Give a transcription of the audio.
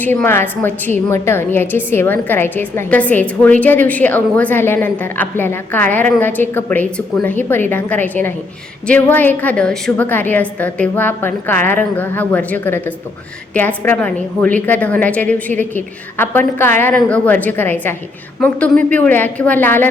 मांस, मच्छी, मटण याचे सेवन करायचेच नाही. तसेच होळीच्या दिवशी अंघोळ झाल्यानंतर आपल्याला काळ्या रंगाचे कपडे चुकूनही परिधान करायचे नाही. जेव्हा एखादं शुभ कार्य असतं तेव्हा आपण काळा रंग हा वर्ज्य करत असतो. त्याचप्रमाणे होलिका दहनाच्या दिवशी देखील आपण काळा रंग वर्ज्य करायचा आहे. मग तुम्ही पिवळ्या किंवा लाल.